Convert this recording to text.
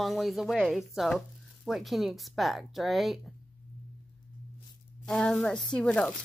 Long ways away, so what can you expect, right? And let's see what else.